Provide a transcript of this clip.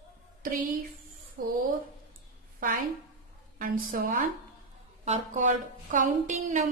3, 4, 5 and so on are called counting numbers.